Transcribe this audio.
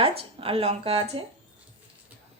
আর লঙ্কা আছে।